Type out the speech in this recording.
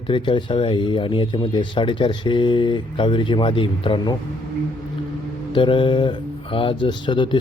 43वे आहे आणि याच्यामध्ये 450 कावेरीची मादी आहे मित्रांनो. तर आज 37.